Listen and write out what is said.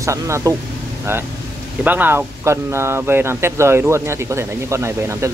Sẵn tụ. Đấy. Thì bác nào cần về làm tép rời luôn nhá thì có thể lấy những con này về làm tép.